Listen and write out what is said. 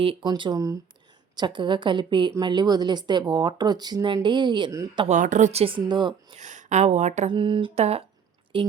కొంచెం చక్కగా కలిపి మళ్ళీ వదిలేస్తే వాటర్ వచ్చిందండి. ఎంత వాటర్ వచ్చేసిందో ఆ వాటర్ అంతా.